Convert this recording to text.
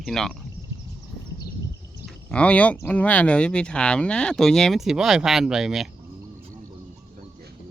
พี่น้อง เอายกมันมาเดี๋ยวจะไปถามนะ ตัวใหญ่มันสิบ่อยผ่านไปไหม สังเกตดู